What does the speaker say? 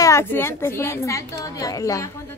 Accidente, freno.